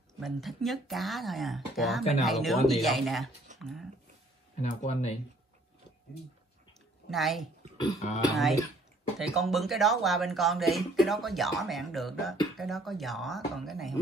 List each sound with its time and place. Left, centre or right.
0.2 s speech: centre
3.5 s a sound: centre
4.6 s speech: left
7.1 s speech: centre
7.7 s speech: centre
9.2 s speech: centre